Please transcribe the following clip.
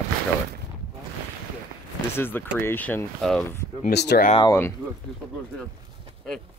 Color. This is the creation of Mr. Allen. Look, this one goes here. Hey.